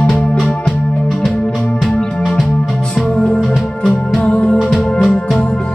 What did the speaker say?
푸른 나무가.